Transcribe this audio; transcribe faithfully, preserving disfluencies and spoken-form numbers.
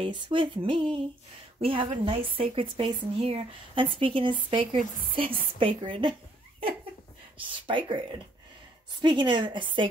With me. We have a nice sacred space in here. And speaking of sacred, sacred, sacred. Speaking of sacred.